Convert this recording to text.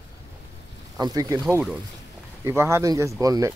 I'm thinking, hold on, if I hadn't just gone next